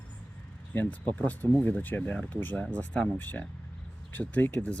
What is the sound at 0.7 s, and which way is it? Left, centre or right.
Speech, centre.